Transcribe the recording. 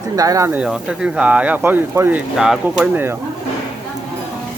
세팅 다 해놨네요. 세팅 다, 야, 거의 잘 굽고 있네요.